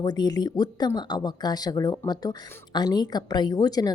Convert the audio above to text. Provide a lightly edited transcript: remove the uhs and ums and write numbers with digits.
ಅವಧಿಯಲ್ಲಿ ಉತ್ತಮ ಅವಕಾಶಗಳು ಮತ್ತು ಅನೇಕ ಪ್ರಯೋಜನ.